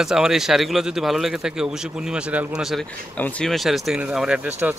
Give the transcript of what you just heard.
আমার এই শাড়িগুলো যদি ভালো লেগে থাকে অবশ্যই পূর্ণিমা শাড়ি, আলপনা শাড়ি এবং শ্রীমা শাড়ি থেকে। আমার অ্যাড্রেসটা হচ্ছে।